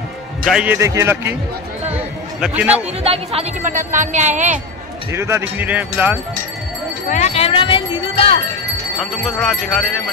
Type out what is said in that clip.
Guys ये देखिए लक्की, लक्की ने धीरूदा की शादी की मन्नत मांगने आए हैं। धीरूदा दिख नहीं रहे हैं फिलहाल। मेरा कैमरामैन धीरूदा। हम तुमको थोड़ा दिखा दे रहे हैं।